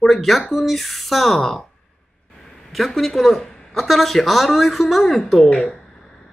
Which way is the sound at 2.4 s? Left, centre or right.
Centre.